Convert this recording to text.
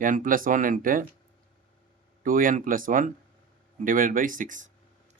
N plus 1 into 2n plus 1 divide by 6.